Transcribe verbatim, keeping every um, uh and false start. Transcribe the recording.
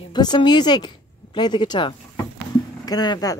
Put some music. Play the guitar. Can I have that?